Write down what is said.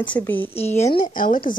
To be Ian Alexander.